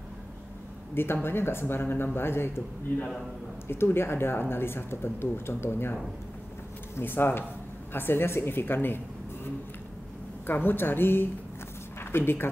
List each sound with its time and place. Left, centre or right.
0.9 s speech: left
3.6 s speech: left
7.0 s speech: left
10.4 s a woman's voice: left